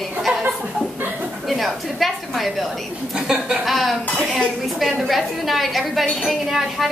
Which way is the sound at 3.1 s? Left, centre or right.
Centre.